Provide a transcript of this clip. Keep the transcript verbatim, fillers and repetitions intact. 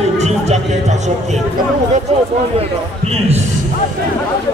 A jean jacket and something. Please.